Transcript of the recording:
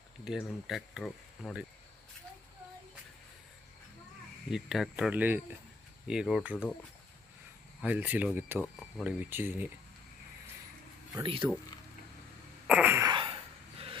ಇದೇ ನಮ್ಮ ಟ್ಯಾಕ್ಟ್ರು ನೋಡಿ. ಈ ಟ್ಯಾಕ್ಟ್ರಲ್ಲಿ ಈ ರೋಟ್ರದು ಆಯಿಲ್ ಸೀಲ್ ಹೋಗಿತ್ತು ನೋಡಿ, ಬಿಚ್ಚಿದ್ದೀನಿ ನೋಡಿ ಇದು.